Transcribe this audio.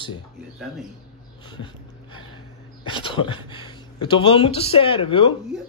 Eu também. Eu tô falando muito sério, viu?